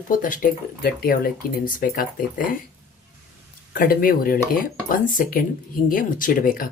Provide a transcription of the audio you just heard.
ಅಷ್ಟೇ ಗಟ್ಟಿ ಅವಲಕ್ಕಿ ನೆನೆಸ್ಬೇಕಾಗ್ತೈತೆ. ಕಡಿಮೆ ಉರಿಯೊಳಗೆ 1 ಸೆಕೆಂಡ್ ಹೀಗೆ ಮುಚ್ಚಿಡಬೇಕಾಗ್ತದೆ.